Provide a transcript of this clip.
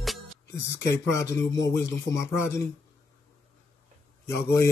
This is K Progeny with more wisdom for my progeny. Y'all go ahead.